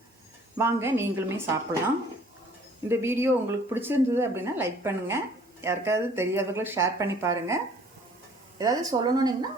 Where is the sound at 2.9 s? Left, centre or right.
Centre.